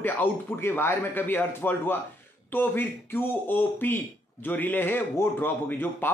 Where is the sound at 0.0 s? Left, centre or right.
Left.